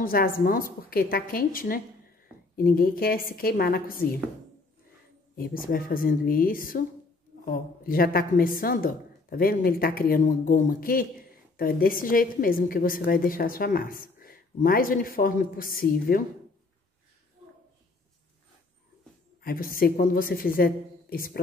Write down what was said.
Usar as mãos porque tá quente, né? E ninguém quer se queimar na cozinha. E aí você vai fazendo isso, ó, ele já tá começando, ó, tá vendo como ele tá criando uma goma aqui? Então, é desse jeito mesmo que você vai deixar a sua massa. O mais uniforme possível. Aí, quando você fizer esse